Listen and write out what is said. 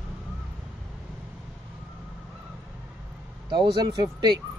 1050.